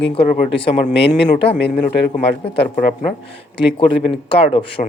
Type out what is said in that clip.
করার পর এটা হচ্ছে আমার মেইন মেনুটা এরকম আসবে। তারপর আপনার ক্লিক করে দেবেন কার্ড অপশন।